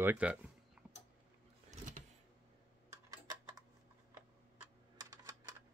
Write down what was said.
Like that.